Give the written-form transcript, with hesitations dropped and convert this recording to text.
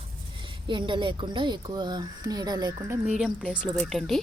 ఎండ లేకుండా ఎక్కువ నీడ లేకుండా మీడియం ప్లేస్లో పెట్టండి.